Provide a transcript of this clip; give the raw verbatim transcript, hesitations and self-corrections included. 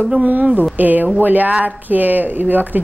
Sobre o mundo. É, o olhar que é, eu acredito.